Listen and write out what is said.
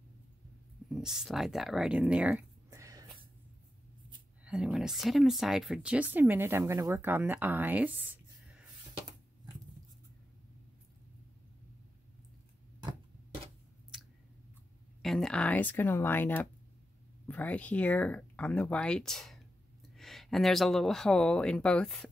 And slide that right in there. And I'm going to set him aside for just a minute. I'm going to work on the eyes. And the eye's going to line up right here on the white. And there's a little hole in both.